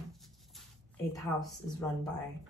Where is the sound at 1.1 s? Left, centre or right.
Centre.